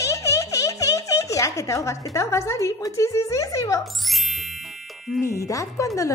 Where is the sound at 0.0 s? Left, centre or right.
Left.